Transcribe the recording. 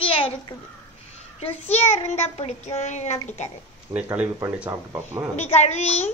இருக்குது. ருசியா இருந்தா பிடிக்கும், இல்லைன்னா பிடிக்காது. இன்னைக்கு கழுவி பண்ணி சாப்பிட்டு பார்ப்போமா? இப்படி கழுவி.